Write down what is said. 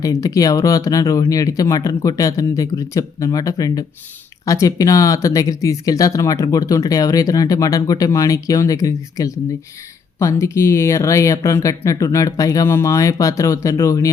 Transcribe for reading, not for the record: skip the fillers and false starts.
ఇంతకీ ఎవరో అతను రోహిణి అడిగితే మటన్ కొట్టే అతని దగ్గర గురించి చెప్తుంది అనమాట ఫ్రెండ్. ఆ చెప్పిన అతని దగ్గరికి తీసుకెళ్తే అతను మటన్ కొడుతూ ఉంటాడు. ఎవరైతే అంటే మటన్ కొట్టే మాణిక్యం దగ్గరికి తీసుకెళ్తుంది. పందికి ఎర్ర ఏప్రాన్ కట్టినట్టున్నాడు, పైగా మా మామయ్య పాత్ర అవుతాను రోహిణి.